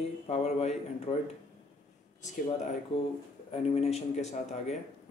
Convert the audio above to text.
Power by Android. इसके बाद iQOO animation के साथ आ गया।